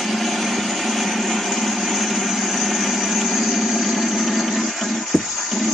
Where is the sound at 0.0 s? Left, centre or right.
Centre.